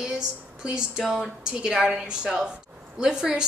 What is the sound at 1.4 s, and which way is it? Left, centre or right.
A woman's voice, centre.